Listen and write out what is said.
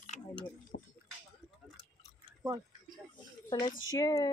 I made. Wow. So let's share.